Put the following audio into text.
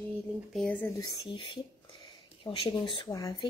De limpeza do Cif, que é um cheirinho suave.